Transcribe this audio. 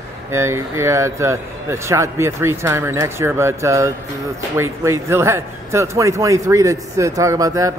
Yeah, you got the shot to be a three-timer next year, but let's wait till 2023 to talk about that.